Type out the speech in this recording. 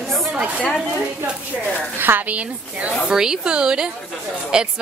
Having free food. It